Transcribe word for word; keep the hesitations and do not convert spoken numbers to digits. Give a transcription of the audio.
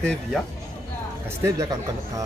Stevia. Ka stevia kano.